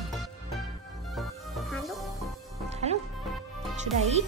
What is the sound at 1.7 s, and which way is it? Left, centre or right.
Music, centre.